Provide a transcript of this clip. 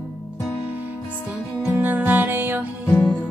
Standing in the light of your halo.